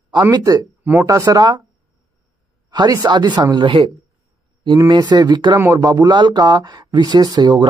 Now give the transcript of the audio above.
अमित मोटासरा, हरीश आदि शामिल रहे। इनमें से विक्रम और बाबूलाल का विशेष सहयोग।